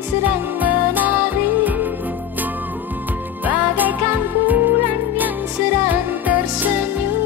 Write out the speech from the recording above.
Sedang menari, bagaikan bulan yang sedang tersenyum.